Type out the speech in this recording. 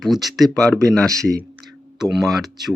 বুঝতে পারবে না সে তোমার চোখ।